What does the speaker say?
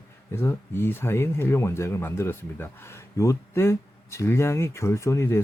그래서 2, 4인 헬륨 원자핵을 만들었습니다. 요때 질량이 결손이 돼서.